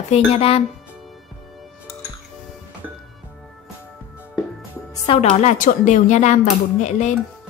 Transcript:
Phê nha đam. Sau đó là trộn đều nha đam và bột nghệ lên.